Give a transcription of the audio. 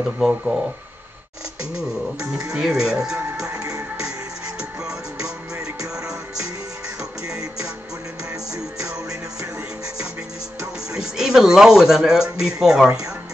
The vocal. Ooh, mysterious. It's even lower than before.